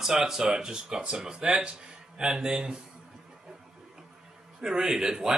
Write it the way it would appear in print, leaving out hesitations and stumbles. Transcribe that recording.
Side, so I just got some of that, and then we really did. Why